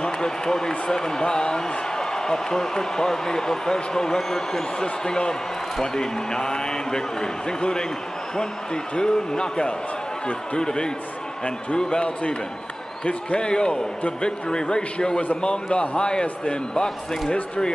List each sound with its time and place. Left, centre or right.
0.0 s a man's voice: left
4.7 s a man's voice: left
8.9 s a man's voice: left
13.4 s a man's voice: left
16.7 s a man's voice: left